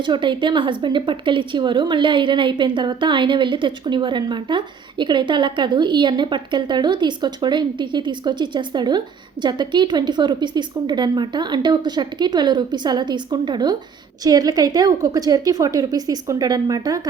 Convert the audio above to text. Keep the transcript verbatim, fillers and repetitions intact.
చోట అయితే మా హస్బెండ్ పట్టుకెళ్ళి ఇచ్చేవారు. మళ్ళీ ఐరన్ అయిపోయిన తర్వాత ఆయనే వెళ్ళి తెచ్చుకునేవారు అనమాట. ఇక్కడైతే అలా కాదు, ఈ అన్నే పట్టుకెళ్తాడు, తీసుకొచ్చి కూడా ఇంటికి తీసుకొచ్చి ఇచ్చేస్తాడు. జతకి twenty four rupees తీసుకుంటాడు అనమాట. అంటే ఒక షర్ట్కి ట్వెల్వ్ రూపీస్ అలా తీసుకుంటాడు. చీరలకైతే ఒక్కొక్క చీరకి ఫార్టీ రూపీస్ తీసుకుంటాడు అనమాట.